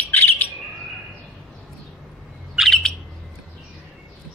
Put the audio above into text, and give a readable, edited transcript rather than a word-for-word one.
(no speech)